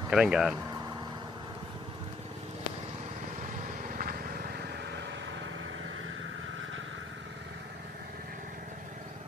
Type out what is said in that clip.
Keren kan?